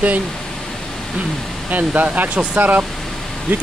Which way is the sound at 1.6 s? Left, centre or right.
Right.